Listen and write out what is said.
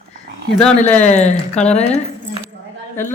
ഇതാണല്ലേ കളറ്.